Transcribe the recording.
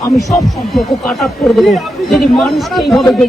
আমি সব সম্পর্ক কাট আপ করে দেবো যদি মানুষকে এইভাবে।